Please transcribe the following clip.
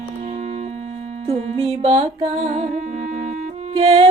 তুমি বাকার কে?